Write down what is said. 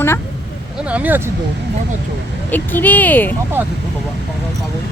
না। না, আমি আছি তো, তুমি ভয় পাচ্ছ কেন? এ কি রে? পাপা আছে তো, বাবা পাগল পাগল।